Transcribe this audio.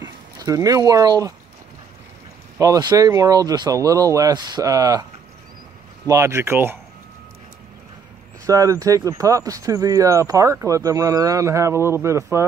To a new world. Well, the same world, just a little less logical. Decided to take the pups to the park, let them run around and have a little bit of fun.